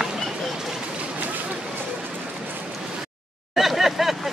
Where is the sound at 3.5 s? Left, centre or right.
Centre.